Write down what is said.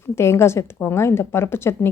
தேங்காய் சேர்த்துக்கோங்க. இந்த பருப்பு சட்னி.